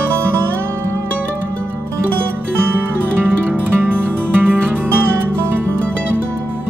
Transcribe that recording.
(no speech)